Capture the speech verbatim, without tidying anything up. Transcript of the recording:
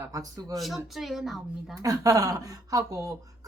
박수근 쇼츠에 나옵니다. 하고.